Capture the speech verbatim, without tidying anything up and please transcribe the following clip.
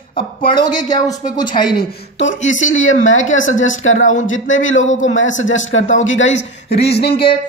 अब पढ़ोगे क्या, उस पर कुछ है ही नहीं। तो इसीलिए मैं क्या सजेस्ट कर रहा हूं, जितने भी लोगों को मैं सजेस्ट करता हूं कि गाइस रीजनिंग के।